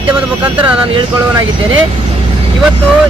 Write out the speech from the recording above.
ಮಾಧ್ಯಮದ ಮುಖಾಂತರ ನಾನು ಹೇಳಿಕೊಳ್ಳುವನಾಗಿದ್ದೇನೆ. ಇವತ್ತು.